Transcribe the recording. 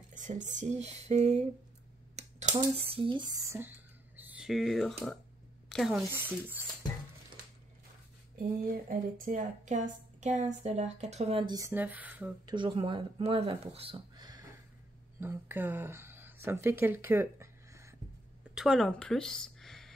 Celle-ci fait 36 sur 46. Et elle était à 15,99 $, toujours moins 20%. Donc, ça me fait quelques toiles en plus.